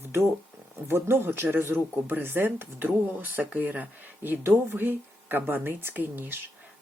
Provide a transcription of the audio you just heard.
В одного через руку брезент, в другого сокира й довгий кабаницький ніж.